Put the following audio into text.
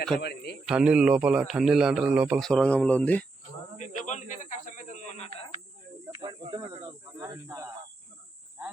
Tunnel లోపల, tunnel అంటారు, లోపల సొరంగంలో ఉంది.